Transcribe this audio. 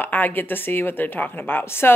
I get to see what they're talking about. So